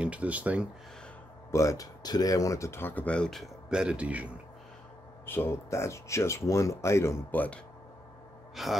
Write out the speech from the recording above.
Into this thing, but today I wanted to talk about bed adhesion. So that's just one item, but how